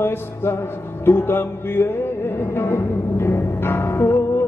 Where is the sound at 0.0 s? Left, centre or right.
Left.